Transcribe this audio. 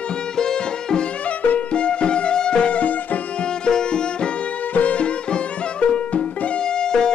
(no speech)